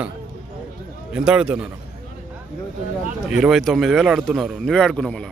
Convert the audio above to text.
ఎంత అడుగుతున్నారు? 29,000 అడుగుతున్నారు. నువ్వే ఆడుకున్నావు మళ్ళా.